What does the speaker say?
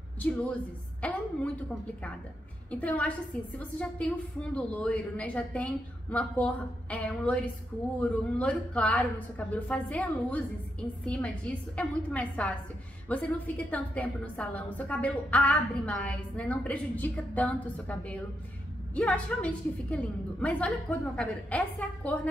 De luzes, ela é muito complicada. Então eu acho assim, se você já tem um fundo loiro, né, já tem uma cor, um loiro escuro, um loiro claro no seu cabelo, fazer luzes em cima disso é muito mais fácil. Você não fica tanto tempo no salão, o seu cabelo abre mais, né, não prejudica tanto o seu cabelo. E eu acho realmente que fica lindo. Mas olha a cor do meu cabelo, essa é a cor